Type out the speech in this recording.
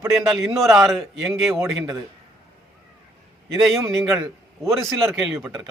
அப்படி என்றால் இன்னொரு ஆறு எங்கே ஓடுகின்றது? இதையும் நீங்கள் ஒரு சிலர் கேள்விப்பட்டிருக்கலாம்.